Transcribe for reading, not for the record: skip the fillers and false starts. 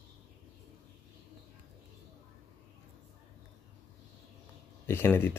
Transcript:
এখানে দিতে।